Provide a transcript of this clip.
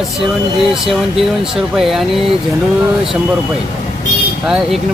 शेवंती 200 रुपये आणि झेंडू 100 रुपये. हा एक.